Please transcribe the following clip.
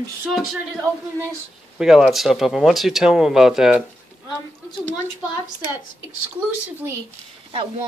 I'm so excited to open this. We got a lot of stuff to open. Why don't you tell them about that? It's a lunchbox that's exclusively at Walmart.